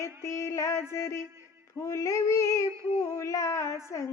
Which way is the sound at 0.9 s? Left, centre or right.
Left.